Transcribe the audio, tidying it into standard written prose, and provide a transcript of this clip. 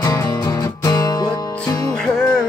But to her.